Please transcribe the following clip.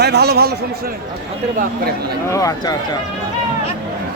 ভাই ভালো ভালো, সমস্যা নেই। হাতের বাপ করে। ও আচ্ছা আচ্ছা।